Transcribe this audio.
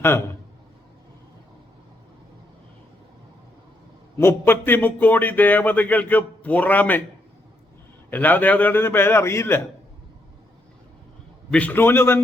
33 കോടി ദേവതകൾക്ക് പുറമെ, എല്ലാ ദേവതകളുടെയും പേരറിയില്ല, വിഷ്ണുവിന് തന്നെ.